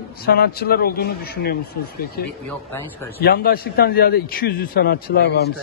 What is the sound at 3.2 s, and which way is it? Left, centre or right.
A man's voice, left.